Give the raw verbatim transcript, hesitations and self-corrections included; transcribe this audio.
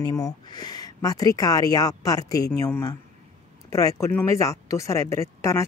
Matricaria parthenium. Però ecco, il nome esatto sarebbe.